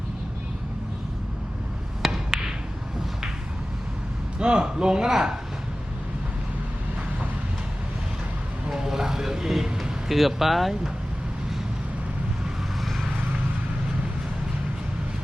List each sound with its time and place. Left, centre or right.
2.0 s ping: centre
4.4 s speech: centre
8.7 s speech: centre